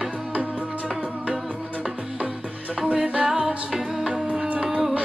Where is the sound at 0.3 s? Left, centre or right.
Right.